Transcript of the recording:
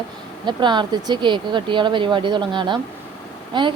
അങ്ങനെ പ്രാർത്ഥിച്ച് cake cut ചെയ്യാനുള്ള പരിപാടി തുടങ്ങുകയാണ്. അങ്ങനെ.